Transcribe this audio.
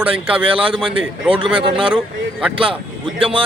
కూడా ఇంకా వేలాది మంది రోడ్ల మీద ఉన్నారు. అట్లా ఉద్యమ.